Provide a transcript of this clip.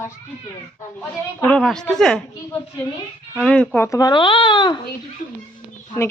পুরো ভাসতেছে। কি করছি আমি? আমি কতবার ও।